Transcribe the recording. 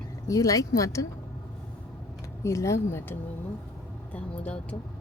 You like mutton? You love mutton, মামা। তা দাও তো।